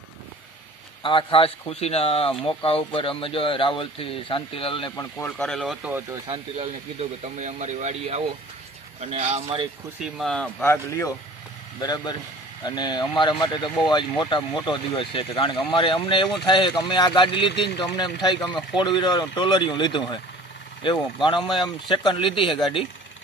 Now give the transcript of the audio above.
આ ખાસ ખુશીના મોકા ઉપર અમે જો રાવલથી શાંતિલાલને પણ કોલ કરેલો હતો, તો શાંતિલાલને કીધું કે તમે અમારી વાડીએ આવો અને આ અમારી ખુશીમાં ભાગ લ્યો, બરાબર. અને અમારા માટે તો બહુ આજ મોટો દિવસ છે કે કારણ કે અમને એવું થાય કે અમે આ ગાડી લીધી ને તો અમને એમ થાય કે અમે ફોર વ્હીલર ટોલરિયું લીધું છે એવું, પણ અમે એમ સેકન્ડ લીધી છે ગાડી.